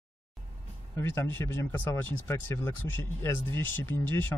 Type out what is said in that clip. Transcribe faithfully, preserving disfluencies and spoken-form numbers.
Witam, dzisiaj będziemy kasować inspekcję w Lexusie I S dwieście pięćdziesiąt.